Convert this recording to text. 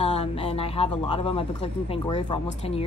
And I have a lot of them. I've been collecting Fangoria for almost 10 years.